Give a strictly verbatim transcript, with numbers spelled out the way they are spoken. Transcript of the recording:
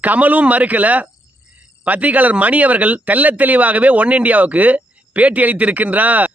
கமலும் மறுக்கல. பத்திரிகையாளர் மணி அவர்கள் தெல்ல தெளிவாகவே ஒன் இந்தியாவுக்கு பேட்டி அளித்திருக்கின்றார்.